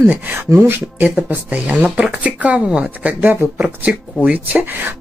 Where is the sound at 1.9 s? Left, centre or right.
Centre.